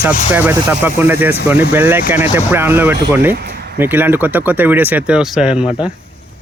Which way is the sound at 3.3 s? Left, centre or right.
Right.